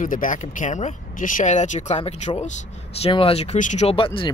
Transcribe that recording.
With the backup camera. Just shy of that, your climate controls. Steering wheel has your cruise control buttons and your